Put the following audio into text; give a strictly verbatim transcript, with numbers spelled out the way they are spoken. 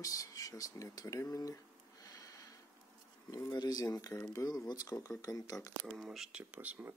Сейчас нет времени. Ну, на резинках был. Вот сколько контактов, можете посмотреть.